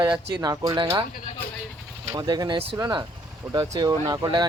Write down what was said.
যাচ্ছি নারকোলডাঙ্গা, আমাদের এখানে এসেছিলো না, ওটা হচ্ছে ও নারকোলডাঙ্গা।